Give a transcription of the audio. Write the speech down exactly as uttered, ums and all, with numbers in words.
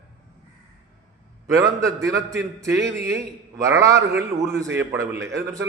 பிறந்த தினத்தின் தேதியை வரலாறுகளில் உறுதி செய்யப்படவில்லை. அது நபி.